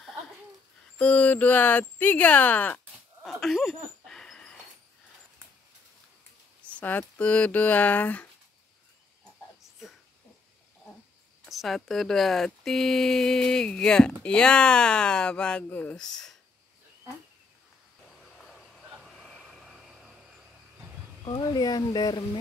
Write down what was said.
Satu, dua, tiga. Satu, dua. Satu, dua, tiga. Ya, bagus. Oleander.